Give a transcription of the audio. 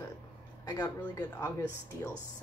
But I got really good August deals.